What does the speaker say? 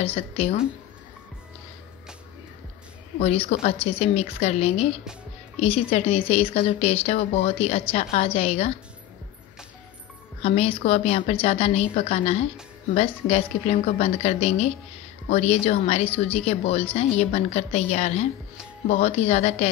कर सकते हो। और इसको अच्छे से मिक्स कर लेंगे। इसी चटनी से इसका जो टेस्ट है वो बहुत ही अच्छा आ जाएगा। हमें इसको अब यहाँ पर ज़्यादा नहीं पकाना है, बस गैस की फ्लेम को बंद कर देंगे। और ये जो हमारे सूजी के बॉल्स हैं ये बनकर तैयार हैं। बहुत ही ज़्यादा।